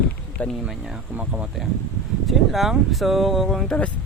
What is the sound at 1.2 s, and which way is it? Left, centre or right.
Speech, right.